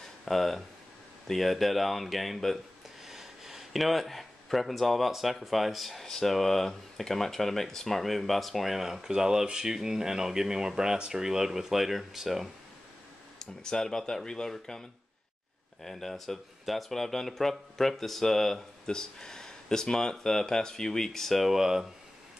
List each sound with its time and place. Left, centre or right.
0.2 s speech: centre
13.4 s speech: centre
18.9 s speech: centre
21.5 s speech: centre